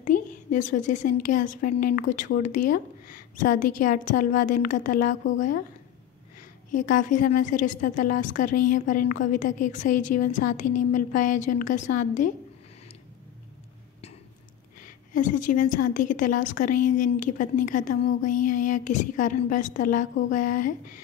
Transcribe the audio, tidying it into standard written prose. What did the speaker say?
थी, जिस वजह से इनके हस्बैंड ने इनको छोड़ दिया। शादी के 8 साल बाद इनका तलाक हो गया। ये काफ़ी समय से रिश्ता तलाश कर रही हैं, पर इनको अभी तक एक सही जीवन साथी नहीं मिल पाया जो उनका साथ दे। ऐसे जीवन साथी की तलाश कर रही हैं जिनकी पत्नी ख़त्म हो गई है या किसी कारणवश तलाक हो गया है।